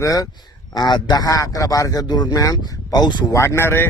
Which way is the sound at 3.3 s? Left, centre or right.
Left.